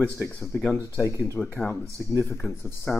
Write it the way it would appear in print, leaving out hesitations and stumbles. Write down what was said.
Linguistics have begun to take into account the significance of sound.